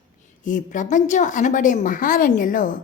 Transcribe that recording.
ఈ ప్రపంచం అనబడే మహారణ్యంలో.